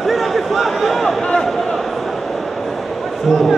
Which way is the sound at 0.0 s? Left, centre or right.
Centre.